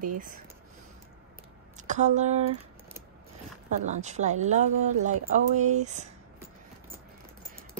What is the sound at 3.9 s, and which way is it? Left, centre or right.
Speech, centre.